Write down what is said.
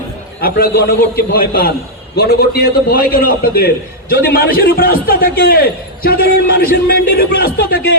আপনারা গণভোটকে ভয় পান, গণভোট নিয়ে এত ভয় কেন আপনাদের? যদি মানুষের উপর আস্থা থাকে, সাধারণ মানুষের ম্যান্ডেটের উপর আস্থা থাকে।